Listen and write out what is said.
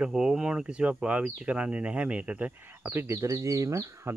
හෝමෝන කිසිවක් පාවිච්චි කරන්නේ නැහැ මේකට. අපි ගෙදරදීම.